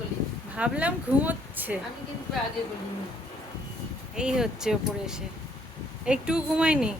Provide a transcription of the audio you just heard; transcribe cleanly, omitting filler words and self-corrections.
ভাবলাম ঘুমোচ্ছে, আমি কিন্তু আগে বলিনি। এই হচ্ছে ওপরে এসে একটু ঘুমায়নি।